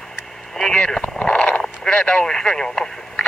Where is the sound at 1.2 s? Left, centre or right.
Left.